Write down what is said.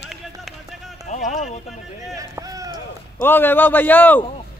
हाँ, वो तो मैं दे। ओ वैभव भैया।